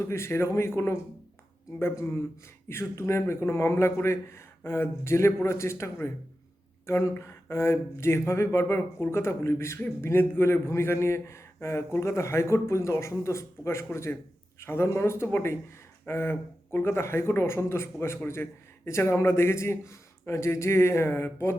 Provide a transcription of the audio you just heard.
কি সেরকমই কোনো ইস্যু তুলে আনবে, কোনো মামলা করে জেলে পড়ার চেষ্টা করবে? কারণ যেভাবে বারবার কলকাতা পুলিশ, বিশেষ করে বিনীত গোয়েলের ভূমিকা নিয়ে কলকাতা হাইকোর্ট পর্যন্ত অসন্তোষ প্রকাশ করেছে, সাধারণ মানুষ তো বটেই, কলকাতা হাইকোর্টও অসন্তোষ প্রকাশ করেছে। এছাড়া আমরা দেখেছি যে যে পদ।